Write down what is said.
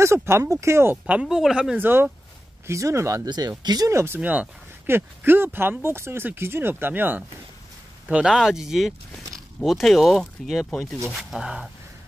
계속 반복해요. 반복을 하면서 기준을 만드세요. 기준이 없으면 그 반복 속에서 기준이 없다면 더 나아지지 못해요. 그게 포인트고.